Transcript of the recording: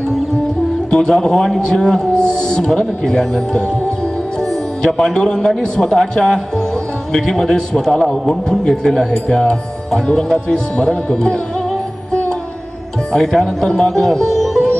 तुळजाभवानीचं स्मरण केल्यानंतर ज्या पांडुरंगाने स्वतःच्या मिठीमध्ये स्वतःला अवगुंठून घेतलेलं आहे त्या पांडुरंगाचे स्मरण करूया आणि त्यानंतर मग.